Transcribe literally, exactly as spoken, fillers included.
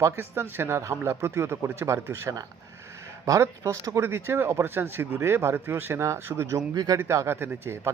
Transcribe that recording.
পাকিস্তান সেনার হামলা প্রতিহত করেছে ভারতীয় সেনা। ভারত স্পষ্ট করে দিচ্ছে, অপারেশন সিঁদুরে ভারতীয় সেনা শুধু জঙ্গি ঘাঁটিতে আঘাত এনেছে।